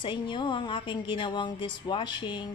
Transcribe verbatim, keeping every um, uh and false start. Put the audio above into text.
Sa inyo ang aking ginawang dishwashing.